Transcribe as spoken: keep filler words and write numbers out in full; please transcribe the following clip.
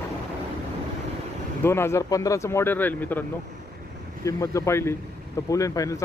दोन हजार पंधराचं मॉडेल राहील मित्रांनो. किंमत जर पाहिली तर फुल अँड फायनल.